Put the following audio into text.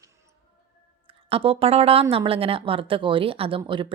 അപ്പോൾ പടപടാന്ന് നമ്മളിങ്ങനെ വറുത്ത് കോരി അതും ഒരു